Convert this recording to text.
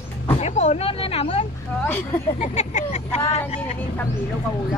Eh, puno na namon. Oo. Hindi na sa bilog ka ulam.